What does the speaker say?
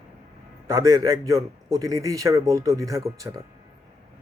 তাদের একজন প্রতিনিধি হিসাবে বলতেও দ্বিধা করছে না।